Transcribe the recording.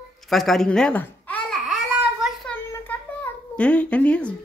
Faz carinho nela? Ela gostou do meu cabelo. É mesmo.